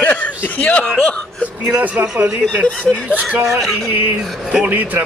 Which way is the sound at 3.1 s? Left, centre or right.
Right.